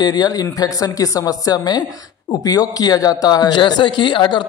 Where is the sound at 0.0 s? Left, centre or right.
Left.